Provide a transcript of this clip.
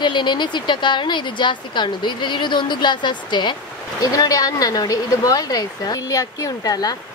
ಇದರಲ್ಲಿ ನೆನೆಸಿಟ್ಟ ಕಾರಣ ಇದು ಜಾಸ್ತಿ ಕಾಣುದು. ಇದ್ರಲ್ಲಿ ಇರುವುದು ಒಂದು ಗ್ಲಾಸ್ ಅಷ್ಟೇ. ಇದು ನೋಡಿ ಅನ್ನ ನೋಡಿ, ಇದು ಬಾಯ್ಲ್ಡ್ ರೈಸ್. ಇಲ್ಲಿ ಅಕ್ಕಿ ಉಂಟಲ್ಲ.